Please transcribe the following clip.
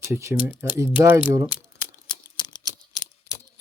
Çekimi. Ya iddia ediyorum.